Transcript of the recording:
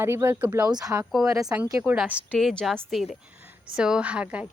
ಆರಿ work blouse ಹಾಕುವವರ ಸಂಖ್ಯೆ ಕೂಡ ಅಷ್ಟೇ ಜಾಸ್ತಿ ಇದೆ. ಸೊ ಹಾಗಾಗಿ.